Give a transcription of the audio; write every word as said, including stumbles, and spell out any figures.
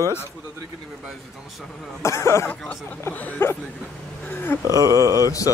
Jongens? Ja, goed dat Rick er niet meer bij zit, anders zouden we de kans hebben om nog mee te flikkeren. Oh, oh, oh, zo.